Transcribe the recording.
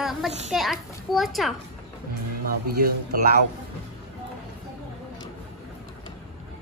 មិនគេអត់ខ្ពស់ចុះ មកពីយើងត្រឡោក។